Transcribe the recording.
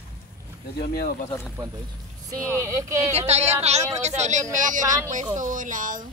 Les dio miedo pasar el puente, ¿viste? Sí, es que está bien raro porque solo en medio le han puesto volado.